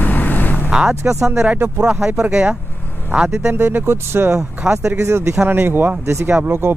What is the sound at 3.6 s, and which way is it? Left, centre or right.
Speech, right.